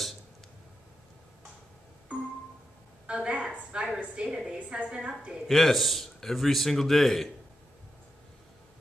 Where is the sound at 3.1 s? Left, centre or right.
Centre.